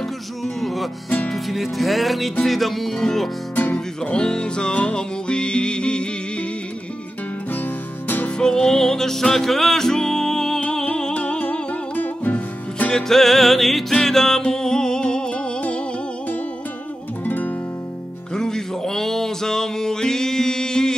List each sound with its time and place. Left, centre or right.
0.6 s music: centre
8.4 s music: centre
11.9 s music: left
12.9 s music: centre
17.2 s music: left
18.3 s a sound: centre